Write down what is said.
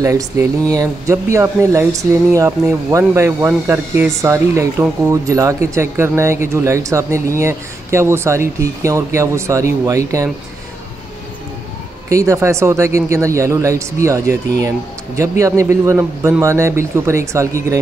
Lights ले ली हैं। जब भी आपने लाइट्स लेनी है, आपने one by one करके सारी लाइटों को जला के चेक करना है कि जो लाइट्स आपने ली हैं क्या वो सारी ठीक हैं और क्या वो सारी वाइट हैं। कई दफ़ा ऐसा होता है कि इनके अंदर येलो लाइट्स भी आ जाती हैं। जब भी आपने बिल बनवाना है, बिल के ऊपर 1 साल की गारंटी।